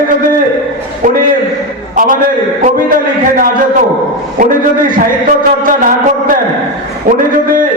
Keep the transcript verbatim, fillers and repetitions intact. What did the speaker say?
যদি উনি আমাদের কবিতা লিখে না যেত, উনি যদি সাহিত্য চর্চা না করতেন, উনি যদি।